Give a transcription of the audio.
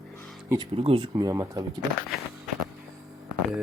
Hiçbiri gözükmüyor ama tabii ki de.